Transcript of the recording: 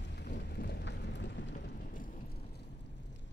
(no speech)